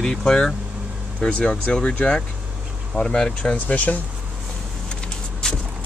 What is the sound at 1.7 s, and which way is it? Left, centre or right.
A man's voice, centre.